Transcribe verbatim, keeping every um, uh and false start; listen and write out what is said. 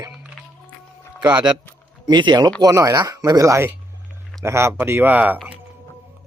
ก็อาจจะ มีเสียงรบกวนหน่อยนะ ไม่เป็นไร นะครับพอดีว่า